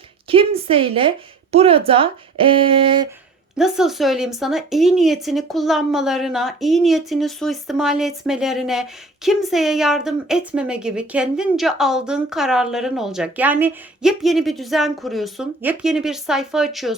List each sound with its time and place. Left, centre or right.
0.3 s a woman's voice: centre
3.6 s a woman's voice: centre